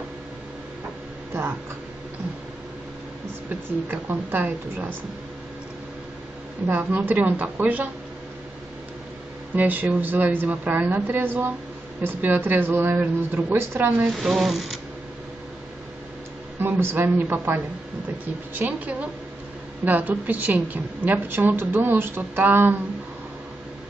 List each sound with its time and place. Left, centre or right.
3.4 s a woman's voice: right
6.7 s a woman's voice: right
9.6 s a woman's voice: right
14.2 s speech: centre
16.5 s a woman's voice: right